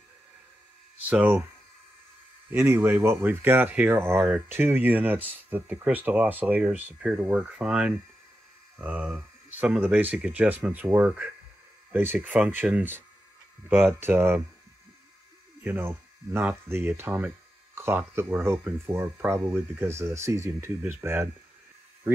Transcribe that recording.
So anyway, what we've got here are two units that the crystal oscillators appear to work fine. Some of the basic adjustments work, basic functions, but you know, not the atomic clock that we're hoping for, probably because the cesium tube is bad.